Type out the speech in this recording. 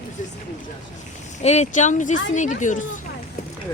Evet, cam müzesine gidiyoruz.